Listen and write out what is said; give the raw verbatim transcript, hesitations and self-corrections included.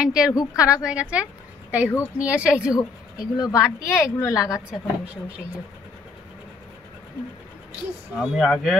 প্যান্টের হুক খারাপ হয়ে গেছে, তাই হুক নিয়ে এসে এই যে এগুলো বাদ দিয়ে এগুলো লাগাচ্ছে এখন বসে বসে। এই যে আমি আগে।